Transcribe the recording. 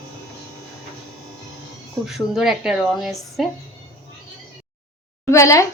খুব সুন্দর একটা রং এসছে। বেলায়।